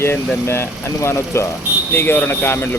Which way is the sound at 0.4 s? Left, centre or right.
Left.